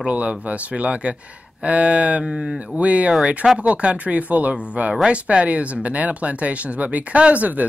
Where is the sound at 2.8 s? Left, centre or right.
Right.